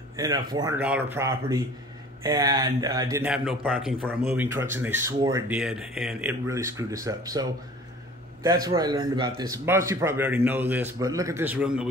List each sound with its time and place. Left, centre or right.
0.1 s a man's voice: centre
5.6 s a man's voice: centre
8.6 s a man's voice: centre